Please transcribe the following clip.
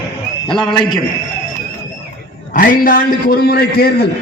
நல்லா விளங்கிக்கணும். 5 ஆண்டுக்கு ஒரு முறை தேர்தல்.